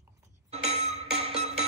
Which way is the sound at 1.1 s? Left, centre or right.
Right.